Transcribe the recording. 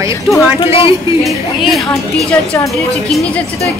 একটু হাঁটলেই। এই হাঁটতেই যাচ্ছে, হাঁটতে যাচ্ছে, কিনে যাচ্ছে তো।